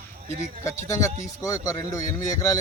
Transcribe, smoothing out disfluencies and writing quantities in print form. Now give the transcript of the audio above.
ఇది ఖచ్చితంగా తీసుకో, ఒక 2 8 ఎకరాలు.